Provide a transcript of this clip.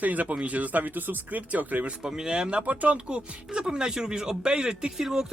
To nie zapomnijcie zostawić tu subskrypcję, o której już wspominałem na początku. Nie zapominajcie również obejrzeć tych filmów, o